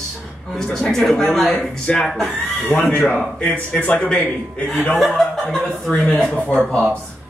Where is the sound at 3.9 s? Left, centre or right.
Centre.